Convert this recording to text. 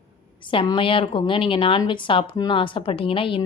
செம்மையாக இருக்குங்க. நீங்கள் நான்வெஜ் சாப்பிட்ணுன்னு ஆசைப்பட்டீங்கன்னா.